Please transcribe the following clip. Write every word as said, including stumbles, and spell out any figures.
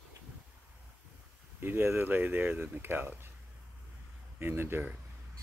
He'd rather lay there than the couch in the dirt.